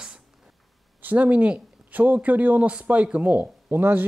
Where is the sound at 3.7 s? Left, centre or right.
Right.